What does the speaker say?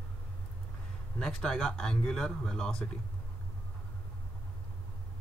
Next आएगा angular velocity.